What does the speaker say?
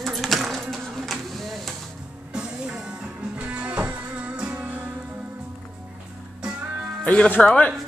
Are you going to throw it?